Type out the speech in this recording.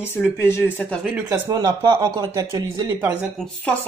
Nice et le PSG le 7 avril. Le classement n'a pas encore été actualisé. Les Parisiens comptent